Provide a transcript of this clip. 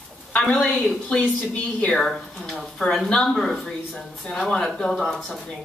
I'm really pleased to be here for a number of reasons, and I want to build on something.